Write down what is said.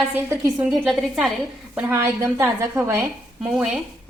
असेल तर खिसून घेतला तरी चालेल, पण हा एकदम ताजा खवा आहे, मऊ आहे.